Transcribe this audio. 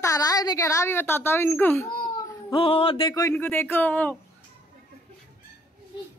बता रहा है, कह रहा अभी बताता हूँ इनको। हो देखो इनको देखो।